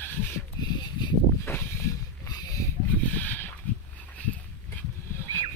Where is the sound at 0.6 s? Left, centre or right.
Left.